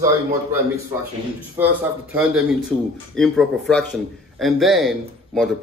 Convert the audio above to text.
How you multiply mixed fraction. You first have to turn them into improper fraction and then multiply.